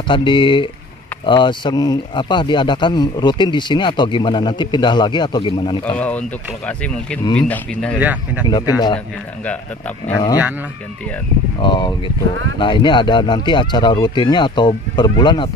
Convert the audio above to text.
Akan diadakan rutin di sini atau gimana? Nanti pindah lagi atau gimana nih, Kang? Kalau untuk lokasi mungkin pindah-pindah. Ya, pindah-pindah. Pindah-pindah. Enggak tetap. Gantian lah. Gantian. Oh gitu. Nah, ini ada nanti acara rutinnya atau per bulan atau